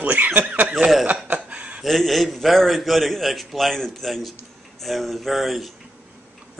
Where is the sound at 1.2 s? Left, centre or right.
Right.